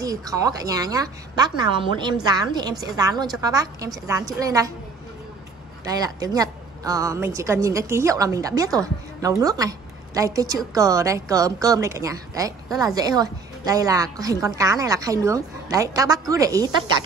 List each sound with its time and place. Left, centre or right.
0.0 s a woman's voice: centre
5.9 s a woman's voice: centre